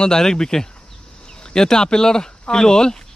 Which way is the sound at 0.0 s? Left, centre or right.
Centre.